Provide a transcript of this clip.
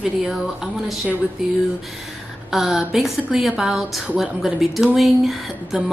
Video, I want to share with you basically about what I'm going to be doing the